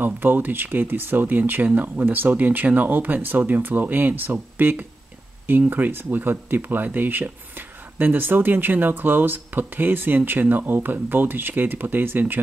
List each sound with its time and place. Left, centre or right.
0.0 s speech: right